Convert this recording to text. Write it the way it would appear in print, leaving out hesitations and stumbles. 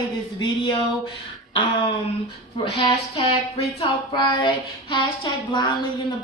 This video, for hashtag Free Talk Friday, hashtag blind leading the.